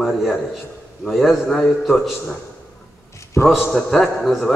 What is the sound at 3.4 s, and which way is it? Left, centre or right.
A man's voice, centre.